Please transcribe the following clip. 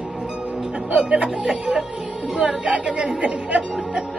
ओकरा देखो, गोरका के जरी देखो।